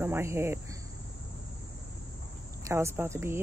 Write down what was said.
On my head. That was about to be